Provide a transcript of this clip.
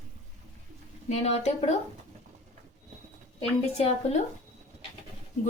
నేను అయితే ఇప్పుడు ఎండు చేపలు.